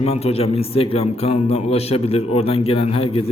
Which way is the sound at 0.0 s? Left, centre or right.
Left.